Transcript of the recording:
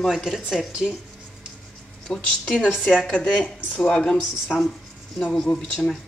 Моите рецепти почти навсякъде слагам сусам. Много го обичаме.